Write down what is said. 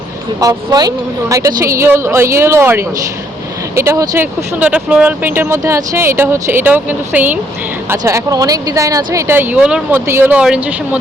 Off white, আর একটা হচ্ছে yellow yellow orange. এটা হচ্ছে খুব সুন্দর একটা ফ্লোরাল প্রিন্টের মধ্যে আছে। এটা হচ্ছে, এটাও কিন্তু সেম। আচ্ছা, এখন অনেক ডিজাইন আছে। এটা ইয়েলোর মধ্যে, ইয়েলো অরেঞ্জের মধ্যে।